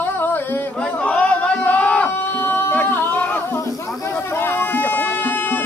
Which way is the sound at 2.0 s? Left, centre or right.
Left.